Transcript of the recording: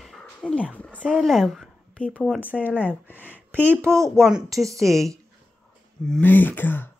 Hello. Say hello. People want to say hello. People want to see Mika.